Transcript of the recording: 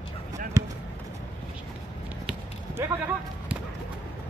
देखो देखो।